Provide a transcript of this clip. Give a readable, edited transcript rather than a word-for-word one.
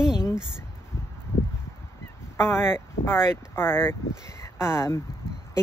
Things are